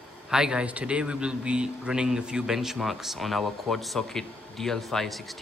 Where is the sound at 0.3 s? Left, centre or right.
Centre.